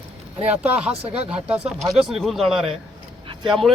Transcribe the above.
आणि आता हा सगळा घाटाचा भागच निघून जाणार आहे, त्यामुळे.